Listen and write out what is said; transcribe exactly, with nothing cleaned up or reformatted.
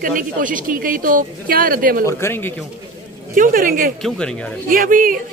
करने की कोशिश की गई तो क्या रद्द अमल? और करेंगे क्यों? क्यों करेंगे? क्यों करेंगे यार? ये अभी।